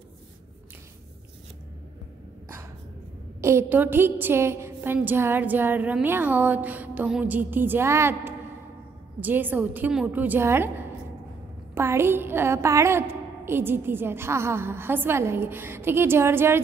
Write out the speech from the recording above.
એ તો ઠીક છે, પણ ઝાડ ઝાડ રમ્યા હોત તો હું જીતી જાત. જે સૌથી મોટું ઝાડ પાડત એ જીતી જાત. હા હા હા, હસવા લાગ્યા. તો કે ઝાડ ઝાડ.